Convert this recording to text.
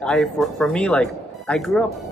For me, like, I grew up.